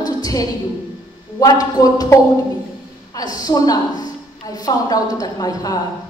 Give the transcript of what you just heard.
To tell you what God told me as soon as I found out that my heart.